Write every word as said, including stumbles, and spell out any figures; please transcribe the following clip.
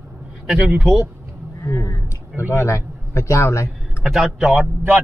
ในช่อง YouTube อืมแล้วก็อะไร พระเจ้าอะไร พระเจ้าจอร์จยอด